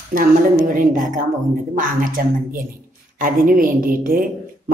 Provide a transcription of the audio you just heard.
നമ്മളിന്നിവിടെ ഉണ്ടാക്കാൻ പോകുന്നത് മാങ്ങ ചമ്മന്തിയാണ്. അതിന് വേണ്ടിയിട്ട്.